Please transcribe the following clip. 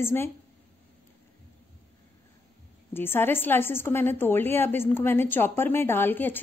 इसमें जी सारे स्लाइसेस को मैंने तोड़ लिया। अब इनको मैंने चॉपर में डाल के अच्छी